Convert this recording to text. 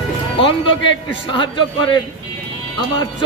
অন্ধকে একটু সাহায্য করেন। আমার।